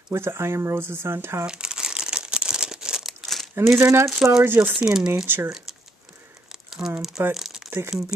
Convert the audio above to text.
with the IMRoses on top. And these are not flowers you'll see in nature, but they can be